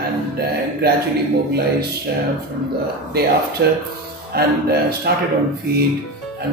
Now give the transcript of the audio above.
And gradually mobilized from the day after and started on feed. And